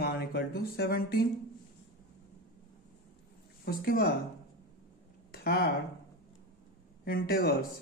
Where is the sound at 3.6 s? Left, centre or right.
Left.